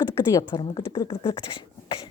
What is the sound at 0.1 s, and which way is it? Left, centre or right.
Speech, centre.